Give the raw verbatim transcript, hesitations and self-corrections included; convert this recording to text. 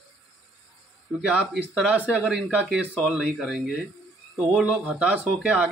क्योंकि आप इस तरह से अगर इनका केस सॉल्व नहीं करेंगे तो वो लोग हताश होकर आगे।